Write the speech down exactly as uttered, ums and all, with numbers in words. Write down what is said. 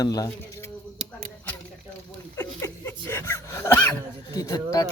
त्यांना. तिथं.